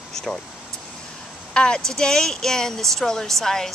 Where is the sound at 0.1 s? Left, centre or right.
Centre.